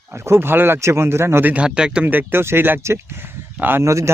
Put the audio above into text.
আর খুব ভালো লাগছে বন্ধুরা, নদীর ধারটা একদম দেখতেও সেই লাগছে। আর নদীর।